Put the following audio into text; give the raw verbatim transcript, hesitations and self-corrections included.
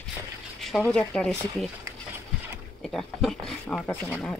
সহজ একটা রেসিপি এটা আমার কাছে মনে হয়।